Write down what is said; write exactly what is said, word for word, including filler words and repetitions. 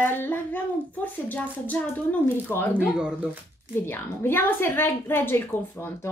L'avevamo forse già assaggiato, non mi ricordo. Non mi ricordo. Vediamo, vediamo se regge il confronto.